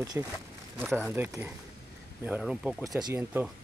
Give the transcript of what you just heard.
Estamos tratando de que mejorar un poco este asiento.